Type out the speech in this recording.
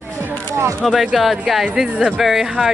Oh my god, guys, this is a very hard